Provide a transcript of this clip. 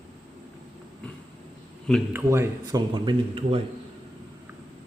หนึ่งถ้วย ส่งผลไปหนึ่งถ้วย